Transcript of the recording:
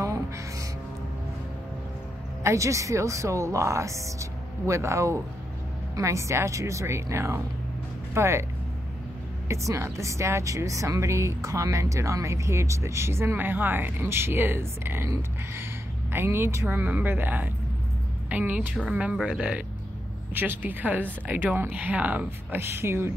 I just feel so lost without my statues right now. But it's not the statue. Somebody commented on my page that she's in my heart, and she is. And I need to remember that. I need to remember that just because I don't have a huge